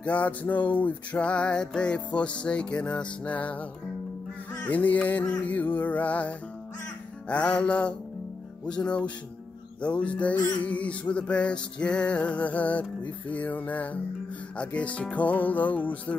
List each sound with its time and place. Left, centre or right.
0.0 s music: left
4.6 s music: left